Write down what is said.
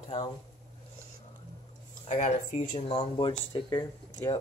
Town. I got a Fusion longboard sticker. Yep.